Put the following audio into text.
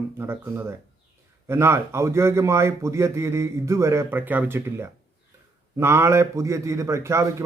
നടക്കുന്നത്. എന്നാൽ ഔദ്യോഗികമായി പുതിയ തീയതി ഇതുവരെ പ്രഖ്യാപിച്ചിട്ടില്ല. നാളെ പുതിയ തീയതി പ്രഖ്യാപിക്കും.